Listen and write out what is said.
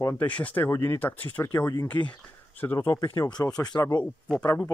Kolem té 6. hodiny, tak 3/4 hodinky se to do toho pěkně opřelo, což teda bylo opravdu.